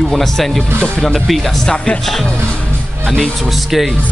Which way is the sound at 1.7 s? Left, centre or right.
Left.